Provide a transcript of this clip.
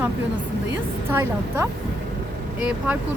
Şampiyonası'ndayız Tayland'da. Parkur.